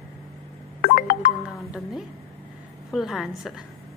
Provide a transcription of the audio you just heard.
So ఈ విధంగా ఉంటుంది, ఫుల్ హ్యాండ్స్.